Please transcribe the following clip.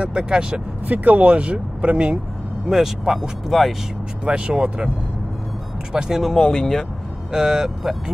Da caixa fica longe, para mim, mas pá, os pedais são outra. Os pedais têm uma molinha, pá,